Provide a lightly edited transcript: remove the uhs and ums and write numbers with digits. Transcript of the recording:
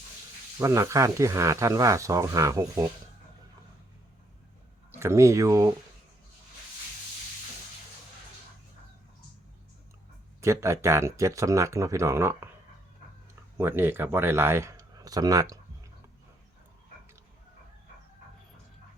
วันอังคารที่5 ธันวา 2566ก็มีอยู่ เจ็ดอาจารย์เจ็ดสำนักเนาะพี่น้องเนาะ งวดนี้ก็บ่ได้หลายสำนัก